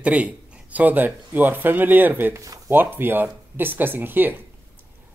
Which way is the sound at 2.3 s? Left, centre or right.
Right.